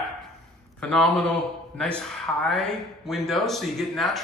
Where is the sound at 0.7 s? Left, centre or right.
Centre.